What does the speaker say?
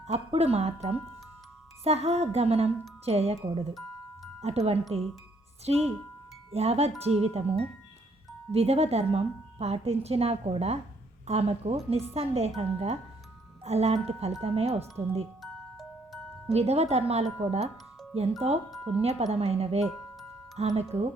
అప్పుడు మాత్రం సహగమనం చేయకూడదు. అటువంటి స్త్రీ యావజ్జీవితము విధవ ధర్మం పాటించినా కూడా ఆమెకు నిస్సందేహంగా అలాంటి ఫలితమే వస్తుంది. విధవ ధర్మాలు కూడా ఎంతో పుణ్యపదమైనవే. ఆమెకు.